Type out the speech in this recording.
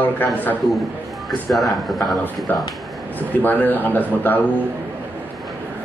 Satu kesedaran tentang alam sekitar. Seperti mana anda semua tahu.